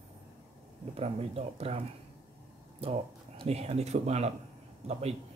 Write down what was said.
15x ដក5ដកនេះអានេះធ្វើបានអត់ 10x។